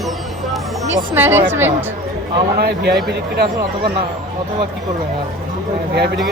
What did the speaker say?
Mismanagement. আমার মনে হয় ভিআইপি টিকিট আসুন অথবা না, অথবা কী করবেন আর ভিআইপি টিকিট।